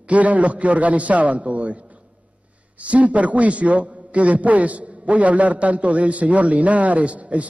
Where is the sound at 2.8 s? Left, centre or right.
Right.